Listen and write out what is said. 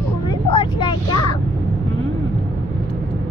वो भी पहुंच गए क्या?